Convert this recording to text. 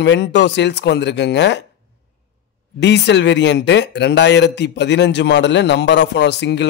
Vento சேல்ஸ்க்கு வந்திருக்குங்க. Diesel variant, 2015 model, number of owner single.